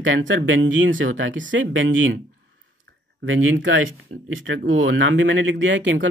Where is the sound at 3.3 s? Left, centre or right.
Right.